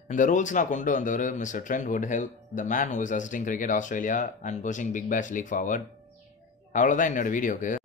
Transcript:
இந்த ரூல்ஸ்லாம் கொண்டு வந்தவர் Mister Trent Woodhill, the man who is assisting Cricket Australia and pushing Big Bash League forward. அவ்வளோதான் என்னோடய வீடியோக்கு.